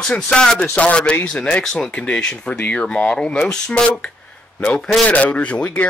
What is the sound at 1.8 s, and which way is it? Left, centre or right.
Speech, left.